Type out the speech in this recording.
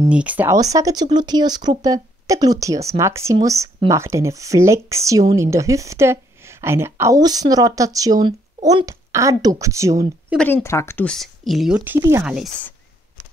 Nächste Aussage zur Gluteusgruppe. Der Gluteus maximus macht eine Flexion in der Hüfte, eine Außenrotation und Adduktion über den Tractus iliotibialis.